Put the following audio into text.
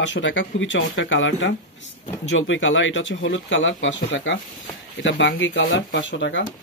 500 টাকা। খুবই চমৎকার কালারটা, জলপাই কালার। এটা হচ্ছে হলুদ কালার, 500 টাকা। এটা বাঙ্গি কালার, 500 টাকা।